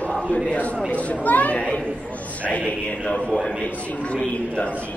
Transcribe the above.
Sailing in for Amazing Green, Dundee.